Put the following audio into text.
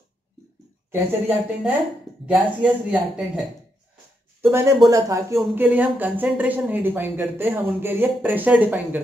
कैसे रिएक्टेंट है? Gaseous reactant है। तो मैंने बोला था कि उनके लिए हम कंसेंट्रेशन नहीं डिफाइन करते, हम उनके लिए प्रेशर डिफाइन करते।